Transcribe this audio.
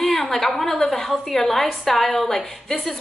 Man, like I want to live a healthier lifestyle. Like this is